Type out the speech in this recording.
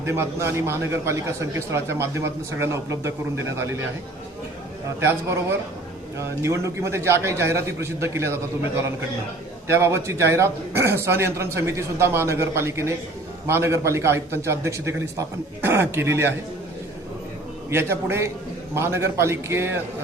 माध्यमातून आणि महानगरपालिका संकेतस्थळाच्या माध्यमातून सगळ्यांना उपलब्ध करून देण्यात आलेली आहे. त्याचबरोबर निवडणुकीमध्ये ज्या काही जाहिराती प्रसिद्ध केल्या जातात उमेदवारांकडनं, त्याबाबतची जाहिरात संनियंत्रण समितीसुद्धा महानगरपालिकेने महानगरपालिका आयुक्तांच्या अध्यक्षतेखाली स्थापन केलेली आहे. याच्यापुढे महानगरपालिके